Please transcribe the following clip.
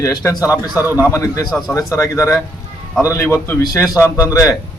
Extension officer ನಾಮನಿರ್ದೇಶ ಸದಸ್ಯರಾಗಿದ್ದಾರೆ. ಅದರಲ್ಲಿ ಇವತ್ತು ವಿಶೇಷ ಅಂತಂದರೆ